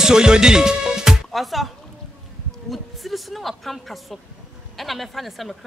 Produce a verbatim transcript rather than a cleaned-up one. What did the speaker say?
Soyodi. Ɔsɔ wo tiri so ne wapampa so ɛna mɛfa ne sɛ mekra.